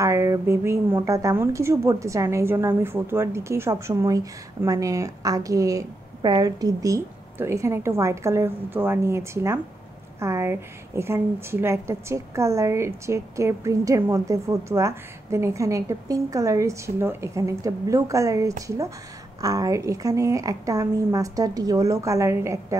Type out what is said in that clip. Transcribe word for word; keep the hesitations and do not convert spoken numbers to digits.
আর baby মোটা তেমন কিছু পরতে চায় না, এই জন্য আমি ফতুয়ার দিকেই সবসময় মানে আগে প্রায়োরিটি দিই। তো এখানে একটা হোয়াইট কালারের ফতুয়া নিয়েছিলাম, আর এখানে ছিল একটা চেক কালার, চেকের প্রিন্টের মধ্যে ফতুয়া। দেন এখানে একটা পিঙ্ক কালারের ছিল, এখানে একটা ব্লু কালারের ছিল, আর এখানে একটা আমি মাস্টার্ড ইয়েলো কালারের একটা।